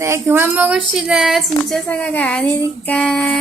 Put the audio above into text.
네, 그만 먹읍시다. 진짜 사과가 아니니까.